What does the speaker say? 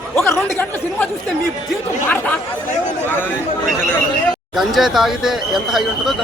ఒక 2 గంటల సినిమా చూస్తే మీ జీవితం మారదా? గంజాయి తాగితే ఎంత హై ఉంటుందో.